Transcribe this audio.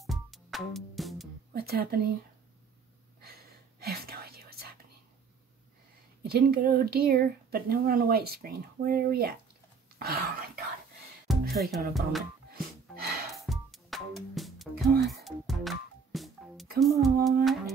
What's happening? I have no idea what's happening. It didn't go to deer, but now we're on a white screen. Where are we at? Oh my god. I feel like I'm gonna vomit. Come on. Come on, Walmart.